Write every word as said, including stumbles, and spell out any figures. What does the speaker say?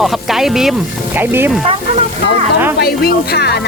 ครับไกด์บีมไกด์บีม เราต้องไปวิ่งผ่าน